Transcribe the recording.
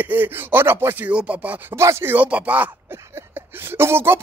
Ɔna pɔsi yo papa, pɔsi yo papa. Fu ko.